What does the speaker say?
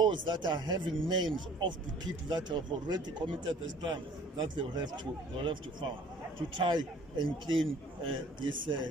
Those that are having names of the people that have already committed this crime, that they will have to found to try and clean this.